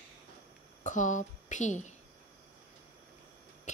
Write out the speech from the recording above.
Kopi.